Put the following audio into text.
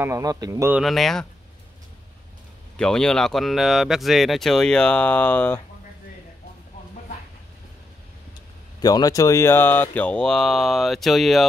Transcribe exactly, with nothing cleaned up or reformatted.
Nó, nó tỉnh bơ nó né. Kiểu như là con uh, béc dê nó chơi uh, kiểu nó chơi uh, kiểu uh, chơi.